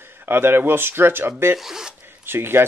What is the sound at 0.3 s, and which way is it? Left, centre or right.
Speech, right.